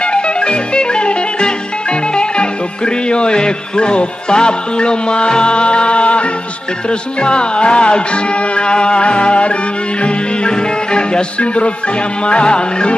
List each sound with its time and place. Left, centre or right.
0.0 s music: left